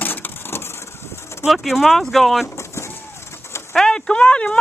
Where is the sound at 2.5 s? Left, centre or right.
Left.